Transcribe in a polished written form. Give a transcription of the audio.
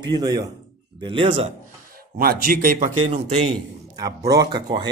Pino aí, ó. Beleza? Uma dica aí para quem não tem a broca correta.